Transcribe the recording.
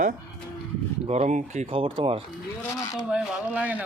হ্যাঁ, গরম কি খবর তোমার? গরমে তো ভাই ভালো লাগে না।